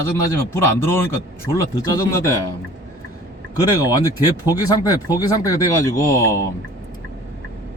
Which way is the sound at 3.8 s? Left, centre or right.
Centre.